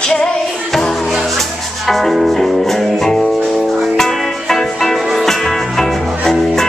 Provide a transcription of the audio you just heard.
Came back.